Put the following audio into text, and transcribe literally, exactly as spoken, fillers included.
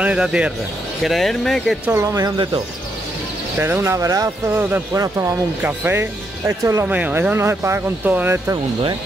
Planeta Tierra. Creerme que esto es lo mejor de todo. Te da un abrazo, después nos tomamos un café. Esto es lo mejor, eso no se paga con todo en este mundo, ¿eh?